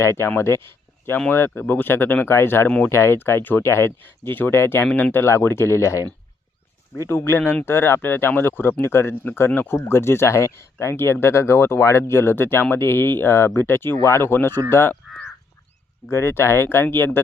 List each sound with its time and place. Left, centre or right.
0.0 s speech: left
2.6 s speech: left
2.9 s speech: left
16.0 s speech: left